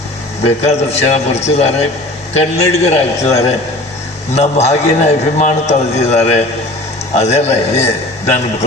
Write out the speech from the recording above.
ಬೇಕಾದಷ್ಟು ಜನ ಬರ್ತಿದ್ದಾರೆ, ಕನ್ನಡಿಗರಾಗ್ತಿದ್ದಾರೆ, ನಮ್ಮ ಹಾಗೇನೆ ಅಭಿಮಾನ ತಳೆದಿದ್ದಾರೆ. ಅದೆಲ್ಲ ಇದೆ. ನಾನು.